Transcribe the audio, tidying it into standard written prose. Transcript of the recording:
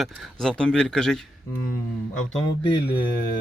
За автомобіль кажіть. Автомобіль.